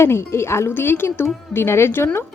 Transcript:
নেই, এই আলু দিয়েই কিন্তু ডিনারের জন্য।